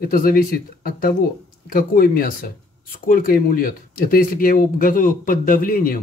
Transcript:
Это зависит от того, какое мясо, сколько ему лет. Это если бы я его готовил под давлением.